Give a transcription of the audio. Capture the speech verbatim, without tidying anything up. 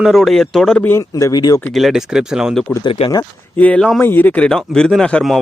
ஓனருடைய தொடர்பு எண் இந்த வீடியோக்கு கீழே டிஸ்கிரிப்ஷனில் வந்து கொடுத்துருக்காங்க. இது எல்லாமே இருக்கிற இடம் விருதுநகர் மாவட்டம்.